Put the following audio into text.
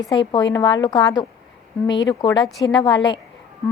అయిపోయిన వాళ్ళు కాదు, మీరు కూడా చిన్నవాళ్ళే.